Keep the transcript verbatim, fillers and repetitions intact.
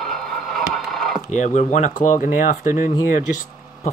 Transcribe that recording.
Yeah, we're one o'clock in the afternoon here, just.